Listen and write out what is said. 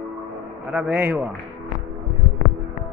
Parabéns, Juan.